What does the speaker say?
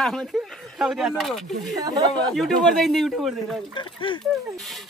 राहू दे आता. युट्यूबवर जाईन, युट्यूबवर जाईन.